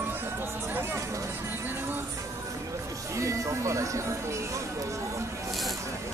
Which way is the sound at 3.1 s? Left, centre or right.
Right.